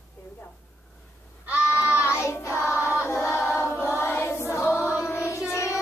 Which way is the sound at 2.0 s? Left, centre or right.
Left.